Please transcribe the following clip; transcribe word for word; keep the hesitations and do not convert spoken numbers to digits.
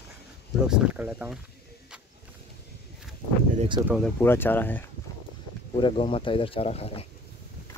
Blog start कर लेता हूँ। ये देख सकते हो उधर पूरा चारा है, पूरा गौ माता इधर चारा खा रहे हैं।